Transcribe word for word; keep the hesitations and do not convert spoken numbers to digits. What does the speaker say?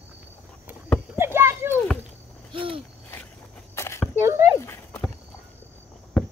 Look at you!